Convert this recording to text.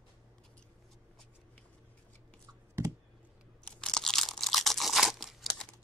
(no speech)